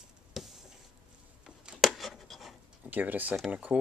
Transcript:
Give it a second to cool.